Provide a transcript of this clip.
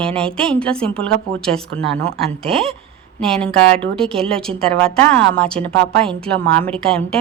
నేనైతే ఇంట్లో సింపుల్గా పూజ చేసుకున్నాను అంతే. నేను ఇంకా డ్యూటీకి వెళ్ళి వచ్చిన తర్వాత మా చిన్న పాప ఇంట్లో మామిడికాయ ఉంటే